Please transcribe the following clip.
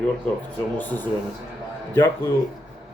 Йорка в цьому сезоні. Дякую.